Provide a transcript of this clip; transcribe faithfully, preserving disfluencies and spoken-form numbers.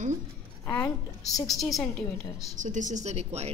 and sixty centimeters. So this is the required.